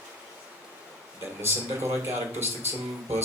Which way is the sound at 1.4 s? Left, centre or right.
Right.